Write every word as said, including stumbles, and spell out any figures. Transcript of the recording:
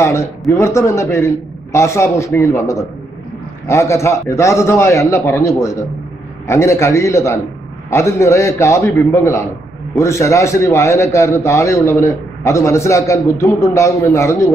ആണ് വിവർത്തം എന്ന പേരിൽ ഭാഷാപോഷിണിയിൽ വന്നത്. ആ കഥ യഥാതഥമായല്ല പറഞ്ഞു പോയത്. അങ്ങനെ കഴിയില്ല താനും. അതിൽ നിറയെ കാവ്യബിംബങ്ങളാണ്. ഒരു ശരാശരി വായനക്കാരന് താഴെയുള്ളവന് അത് മനസ്സിലാക്കാൻ ബുദ്ധിമുട്ടുണ്ടാകുമെന്ന് അറിഞ്ഞു.